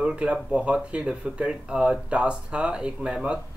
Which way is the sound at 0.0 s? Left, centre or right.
Centre.